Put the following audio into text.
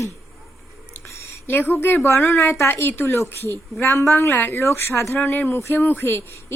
লেখকের বর্ণনায় তা ইতুলক্ষ্মী। গ্রাম বাংলার লোক সাধারণের মুখে মুখে।